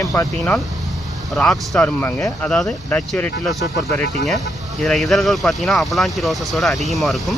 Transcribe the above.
பார்த்தீங்கன்னா ராக் ஸ்டாரும்பாங்க, அதாவது touch வெரைட்டியில் super வெரைட்டிங்க. இதில் இதழ்கள் பார்த்தீங்கன்னா அவலாஞ்சி ரோசஸோட அதிகமாக இருக்கும்.